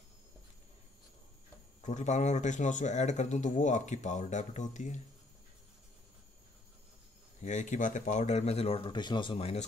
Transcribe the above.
Total power में rotational loss को add कर दूं तो वो आपकी पावर डेवलप्ड होती है। यह एक ही बात है, पावर डेवलप में से rotational loss minus.